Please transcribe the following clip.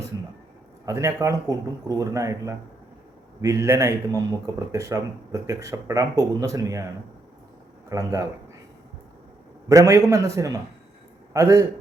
Cinema. അതിനേക്കാളും കൊടും ക്രൂരനായിട്ടുള്ള വില്ലനായിട്ട് മമ്മൂക്ക പ്രത്യക്ഷപ്പെടാൻ പോകുന്ന സിനിമയാണ് കളങ്കാവൽ. ഭ്രമയുഗം എന്ന സിനിമ അത്.